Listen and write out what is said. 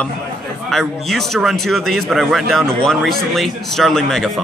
I used to run 2 of these, but I went down to 1 recently, Startling Megaphone.